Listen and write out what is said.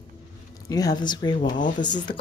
You have this gray wall. This is the